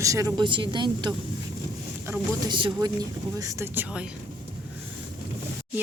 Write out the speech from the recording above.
Перший робочий день, то роботи сьогодні вистачає.